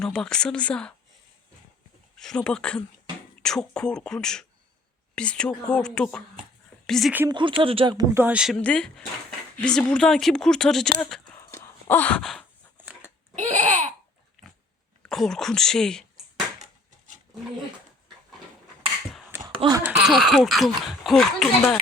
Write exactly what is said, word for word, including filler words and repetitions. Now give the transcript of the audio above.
Şuna baksanıza. Şuna bakın. Çok korkunç. Biz çok korktuk. Bizi kim kurtaracak buradan şimdi? Bizi buradan kim kurtaracak? Ah! Korkunç şey. Ah, çok korktum. Korktum ben.